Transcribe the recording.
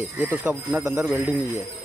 ये तो उसका नट अंदर वेल्डिंग ही है।